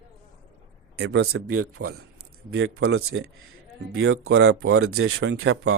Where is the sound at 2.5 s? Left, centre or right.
Right.